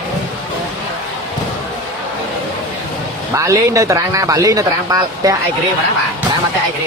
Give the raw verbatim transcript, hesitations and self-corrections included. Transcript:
បាទលេងនៅតារាងណាបាទលេងនៅតារាងបាល់ផ្ទះឯករាជ្យបាទណាបាទតារាងបាល់ផ្ទះឯករាជ្យ។